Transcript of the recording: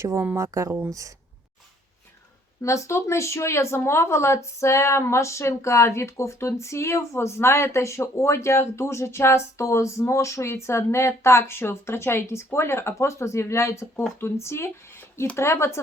Макарунс. Наступне, що я замовила, це машинка від ковтунців. Знаєте, що одяг дуже часто зношується не так, що втрачає якийсь колір, а просто з'являються ковтунці. І треба це